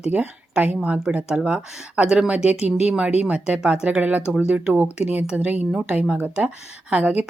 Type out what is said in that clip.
Time ಆಗಿಬಿಡತ್ತಲ್ವ. ಅದರ ಮಧ್ಯೆ ತಿಂಡಿ ಮಾಡಿ ಮತ್ತೆ ಪಾತ್ರೆಗಳೆಲ್ಲ ತೊಳೆದಿಟ್ಟು ಹೋಗ್ತೀನಿ ಅಂತಂದರೆ ಇನ್ನೂ ಟೈಮ್ ಆಗುತ್ತೆ. ಹಾಗಾಗಿ.